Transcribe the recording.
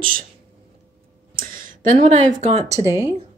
Then what I've got today